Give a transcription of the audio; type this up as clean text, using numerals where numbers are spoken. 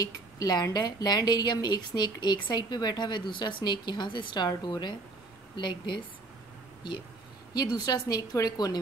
एक लैंड है, land area में एक स्नेक एक साइड पे बैठा हुआ है, दूसरा स्नेक यहाँ से स्टार्ट हो रहा है लाइक this, ये दूसरा स्नेक थोड़े कोने।